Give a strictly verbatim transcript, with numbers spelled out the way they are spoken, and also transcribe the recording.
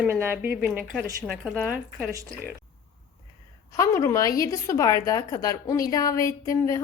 Malzemeler birbirine karışana kadar karıştırıyorum. Hamuruma yedi su bardağı kadar un ilave ettim ve